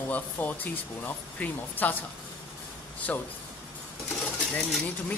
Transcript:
Over 4 teaspoons of cream of tartar. So then you need to mix.